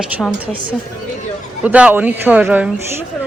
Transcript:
Çantası. Bu da 12 euroymuş.